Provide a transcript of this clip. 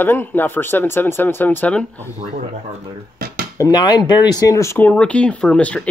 Not for 77777. I'll break that card later. A 9, Barry Sanders score rookie for Mr.